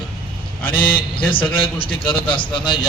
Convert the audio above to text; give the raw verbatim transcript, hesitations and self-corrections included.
आणि हे सगळ्या गोष्टी करत असताना या.